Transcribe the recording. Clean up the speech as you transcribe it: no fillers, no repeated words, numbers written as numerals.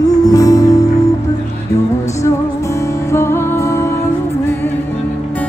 But you're so far away.